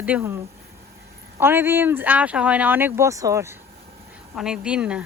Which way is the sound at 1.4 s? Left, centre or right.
Centre.